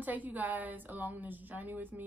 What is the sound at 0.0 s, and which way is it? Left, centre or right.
A woman's voice, right.